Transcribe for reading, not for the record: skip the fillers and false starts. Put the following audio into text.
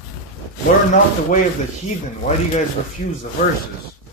Learn not the way of the heathen. Why do you guys refuse the verses?